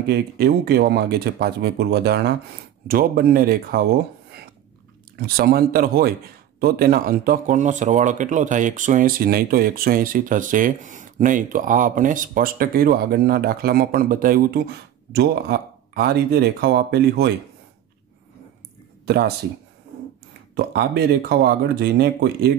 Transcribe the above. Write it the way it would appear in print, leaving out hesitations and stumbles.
કે એવું કહેવા માગે છે પાંચમી પૂર્વધારણા, જો બંને રેખાઓ સમાંતર હોય તો તેના અંતઃકોણનો સરવાળો કેટલો થાય? 180. નહીં તો 180 થશે નહીં. તો આ આપણે સ્પષ્ટ કર્યું, આગળના દાખલામાં પણ બતાવ્યું હતું. જો આ રીતે રેખાઓ આપેલી હોય ત્રાસી, તો આ બે રેખાઓ આગળ જઈને કોઈ એક